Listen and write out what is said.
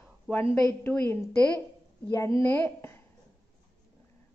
1 by 2 into n.